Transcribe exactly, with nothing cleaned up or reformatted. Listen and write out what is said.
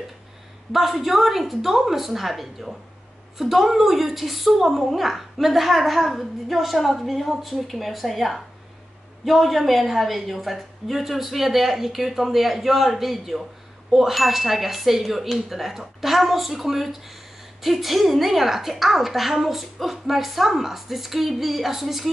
Varför gör inte de en sån här video? För de når ju till så många. Men det här, det här, jag känner att vi har inte så mycket mer att säga. Jag gör med den här videon för att YouTubes V D gick ut om det, gör video. Och hashtagga save your internet. Det här måste ju komma ut till tidningarna, till allt. Det här måste ju uppmärksammas. Det ska ju bli, alltså vi ska ju